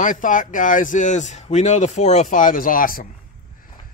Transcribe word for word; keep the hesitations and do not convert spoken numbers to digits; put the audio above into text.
My thought, guys, is we know the four oh five is awesome.